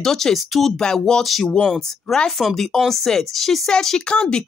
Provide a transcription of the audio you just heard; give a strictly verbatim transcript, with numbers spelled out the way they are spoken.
Edochie stood by what she wants right from the onset. She said she can't be.